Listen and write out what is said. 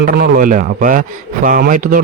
രണ്ടെണ്ണം ഉള്ളതല്ല. അപ്പോൾ ഫാമായിട്ട്.